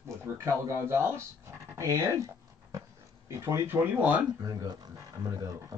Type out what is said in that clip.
With Raquel Gonzalez and a 2021. I'm gonna go.